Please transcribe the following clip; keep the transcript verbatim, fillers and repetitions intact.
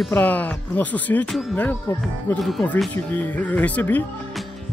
Para o nosso sítio, né, por, por conta do convite que eu recebi.